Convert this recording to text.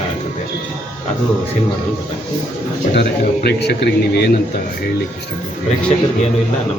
ಕತೆ ಅದು ಸಿನಿಮಾದಲ್ಲಿ ಗೊತ್ತಾಗ್ತದೆ. ಒಟ್ಟಾರೆ ಪ್ರೇಕ್ಷಕರಿಗೆ ನೀವು ಏನಂತ ಹೇಳಲಿಕ್ಕೆ ಇಷ್ಟಪಡ್ತೀರಿ? ಪ್ರೇಕ್ಷಕರಿಗೆ ಏನೂ ಇಲ್ಲ. ನಮ್ಮ.